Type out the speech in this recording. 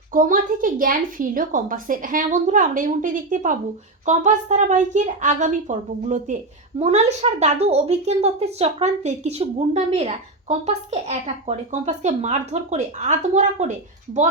Coma থেকে জ্ঞান ফিরল কম্পাসের। হ্যাঁ বন্ধুরা, আমরা এমনটাই দেখতে পাবো কম্পাস ধারাবাহিকের আগামী পর্বগুলোতে। মোনালিসার দাদু অভিজ্ঞান দত্তের চক্রান্তে কিছু গুন্ডা মেয়েরা কম্পাসকে অ্যাটাক করে, কম্পাসকে মারধর করে আধমরা করে।